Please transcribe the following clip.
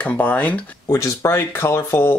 combined, which is bright, colorful.